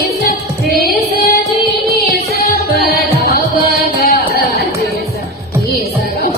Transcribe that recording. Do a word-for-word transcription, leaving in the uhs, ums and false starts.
రే స ని ని స ప ద ప గ రే స ని స.